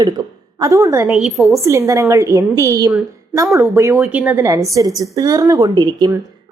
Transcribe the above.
എടുക്കും. അതുകൊണ്ട് തന്നെ ഈ ഫോസിൽ ഇന്ധനങ്ങൾ എന്ത് ചെയ്യും? നമ്മൾ ഉപയോഗിക്കുന്നതിനനുസരിച്ച് തീർന്നുകൊണ്ടിരിക്കും.